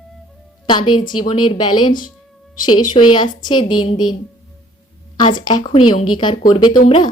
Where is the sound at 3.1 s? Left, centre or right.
Centre.